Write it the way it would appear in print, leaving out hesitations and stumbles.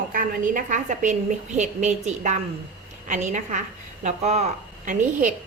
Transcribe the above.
ของการวันนี้นะคะจะเป็นเห็ดเมจิดำอันนี้นะคะ แล้วก็อันนี้เห็ด